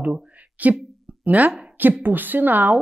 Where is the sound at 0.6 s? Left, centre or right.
Right.